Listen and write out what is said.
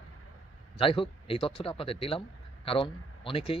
যাই হোক, এই তথ্যটা আপনাদের দিলাম, কারণ অনেকেই।